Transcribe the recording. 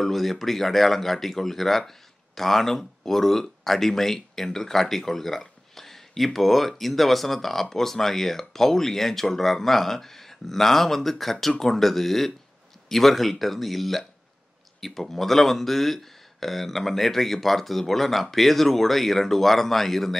கொள்வது எப்படி அடையாளம் காட்டிக்கொள்கிறார்? தானும் ஒரு அடிமை என்று காட்டிக்கொள்கிறார். இப்போ இந்த வசனத்தை அப்போஸ்தலனாகிய பவுல் ஏன் சொல்றாருன்னா, நான் கற்றுக்கொண்டது இவர்கள்ட்ட இருந்து இல்லை. இப்போ முதல்ல நம்ம நேற்றைக்கு பார்த்தது போல நான் பேதுருவோட 2 வாரம் தான் இருந்தேன்.